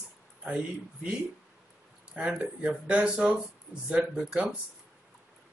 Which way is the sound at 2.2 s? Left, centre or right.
Centre.